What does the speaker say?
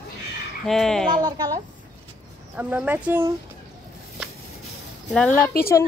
হ্যাঁ, লাল কালার, আমরা ম্যাচিং। লাল্লা পিছন।